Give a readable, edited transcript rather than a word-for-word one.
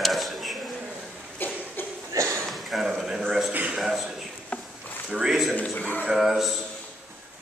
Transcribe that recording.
Passage. Kind of an interesting passage. The reason is because